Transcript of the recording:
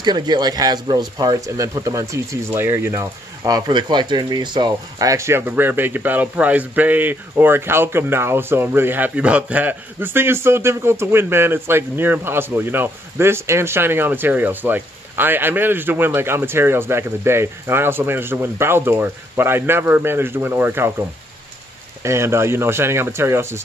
Gonna get like Hasbro's parts and then put them on TT's lair, you know, for the collector and me. So I actually have the rare Bacon Battle Prize Bay Orichalcum now, so I'm really happy about that. This thing is so difficult to win, man. It's like near impossible, you know. This and Shining Amaterios, like I managed to win like Amaterios back in the day, and I also managed to win Baldor, but I never managed to win Orichalcum. And, you know, Shining Amaterios is